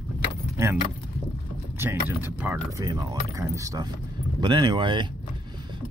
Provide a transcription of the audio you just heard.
And change in topography and all that kind of stuff. But anyway,